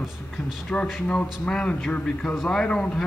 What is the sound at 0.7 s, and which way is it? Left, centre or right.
A man's voice, centre.